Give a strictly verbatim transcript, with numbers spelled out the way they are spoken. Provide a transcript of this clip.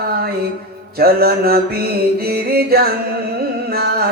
চলো নবীজির জান্নাতে।